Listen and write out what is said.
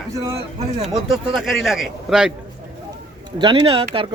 মধ্যস্থতাকারী লাগে। রাইট। জানি না কার।